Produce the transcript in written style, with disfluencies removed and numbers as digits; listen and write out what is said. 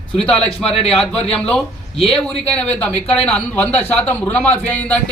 సునీతా లక్ష్మారెడ్డి ఆధ్వర్యంలో ఏ ఊరికైనా వెళ్దాం, ఎక్కడైనా 100% రుణమాఫీ అయిందంటే.